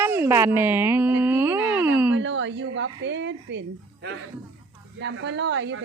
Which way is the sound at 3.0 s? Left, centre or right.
Right.